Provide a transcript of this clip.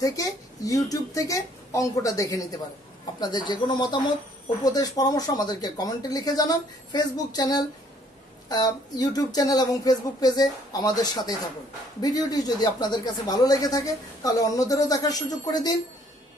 থেকে, ইউটিউব থেকে অঙ্কটা দেখে নিতে পারেন। আপনাদের যে কোনো মতামত, উপদেশ, পরামর্শ আমাদেরকে কমেন্টে লিখে জানান। Facebook channel, YouTube channel এবং ফেসবুক পেজে আমাদের সাথেই থাকুন। ভিডিওটি যদি আপনাদের কাছে ভালো লেগে থাকে তাহলে অন্যদেরও দেখার সুযোগ করে দিন।